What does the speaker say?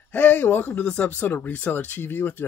Hey, welcome to this episode of Reseller TV with your